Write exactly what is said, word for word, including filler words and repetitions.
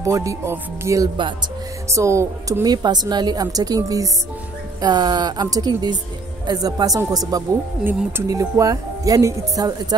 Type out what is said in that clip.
Body of Gilbert. So to me personally, I'm taking this uh, I'm taking this as a person kwa sababu ni mtu nilikuwa, yani it's, a, it's.